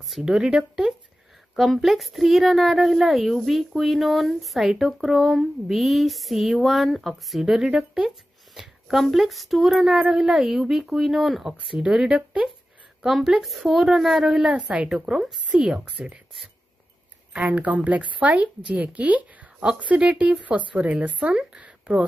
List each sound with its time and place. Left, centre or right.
0.1 s speech: centre
14.6 s a woman's voice: right
17.3 s a woman's voice: right